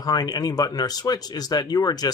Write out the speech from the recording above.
Behind any button or switch is that you are just